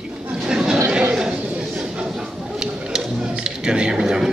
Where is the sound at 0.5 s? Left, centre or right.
Centre.